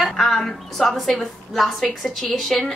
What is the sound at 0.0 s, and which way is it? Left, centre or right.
A woman's voice, centre.